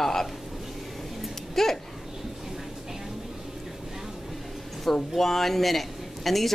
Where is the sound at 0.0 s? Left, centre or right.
Centre.